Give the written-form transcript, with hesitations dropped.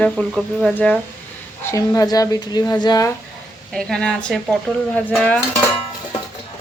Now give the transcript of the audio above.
ফুলকপি ভাজা, শিম ভাজা, বিটুলি ভাজা, এখানে আছে পটল ভাজা।